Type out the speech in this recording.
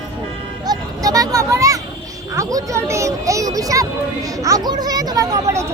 তোমার কবরে আগুন জ্বলবে, এই অভিশাপ আগুন হয়ে তোমার কবরে।